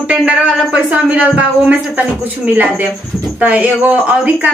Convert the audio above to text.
Tender वाला पैसा मिलल बा, वो में से तनी कुछ मिला देम। त एगो औरी का।